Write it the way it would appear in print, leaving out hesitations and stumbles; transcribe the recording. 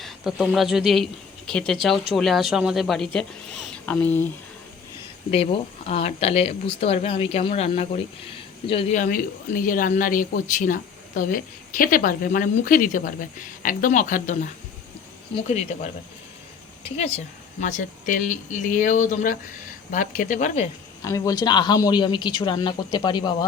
তো তোমরা যদি এই খেতে চাও চলে আসো আমাদের বাড়িতে, আমি দেবো। আর তাহলে বুঝতে পারবে আমি কেমন রান্না করি। যদিও আমি নিজে রান্নার এ করছি না, তবে খেতে পারবে, মানে মুখে দিতে পারবে, একদম অখাদ্য না, মুখে দিতে পারবে, ঠিক আছে। মাছের তেল দিয়েও তোমরা ভাত খেতে পারবে। আমি বলছি না আহামরি আমি কিছু রান্না করতে পারি বাবা।